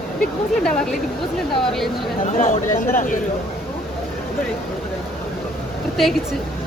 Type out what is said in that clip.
Big ബോസിൽ ഉണ്ടാവാറില്ലേ, big ബോസിൽ ഉണ്ടാവാറില്ലേ എന്ന് പ്രത്യേകിച്ച്.